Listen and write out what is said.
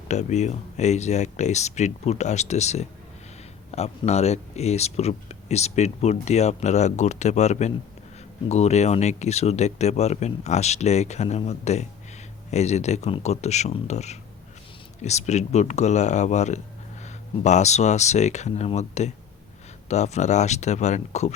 একটা ভিউ। এই যে একটা স্পিড বোট আসতেছে, আপনার এই স্পিড বোট দিয়ে আপনারা ঘুরতে পারবেন, ঘুরে অনেক কিছু দেখতে পারবেন আসলে এখানের মধ্যে। এই যে দেখুন কত সুন্দর স্পিড বোটগুলা, আবার বাসও আছে এখানের মধ্যে। তো আপনারা আসতে পারেন, খুব।